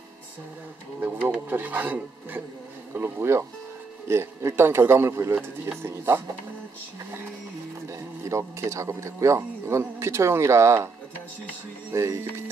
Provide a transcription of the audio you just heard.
네, 우여곡절이 많은 글로브고요. 예, 일단 결과물 보여드리겠습니다. 네, 이렇게 작업이 됐고요. 이건 피처용이라, 네, 이게.